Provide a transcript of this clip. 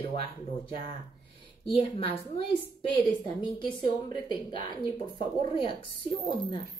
Pero hazlo ya. Y es más, no esperes también que ese hombre te engañe, por favor, reacciona.